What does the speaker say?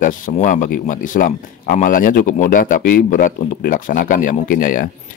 Semua bagi umat Islam. Amalannya cukup mudah tapi berat untuk dilaksanakan ya mungkin ya.